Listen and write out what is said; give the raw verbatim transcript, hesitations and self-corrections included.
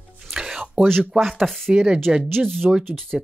Hoje, quarta-feira, dia dezoito de setembro.